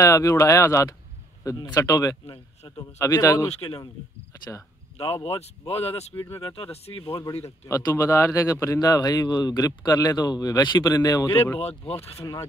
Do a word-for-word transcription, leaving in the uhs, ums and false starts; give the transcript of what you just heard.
अभी उड़ाया आजाद सट्टों पे? नहीं, सट्टों पे अभी तक बहुत मुश्किल है उनके। अच्छा, दाव बहुत बहुत ज्यादा स्पीड में करते हैं और रस्सी भी बहुत बड़ी रखते हैं। और तुम बता रहे थे कि परिंदा भाई वो ग्रिप कर ले तो वैशी परिंदे हैं वो तो बहुत बहुत खतरनाक।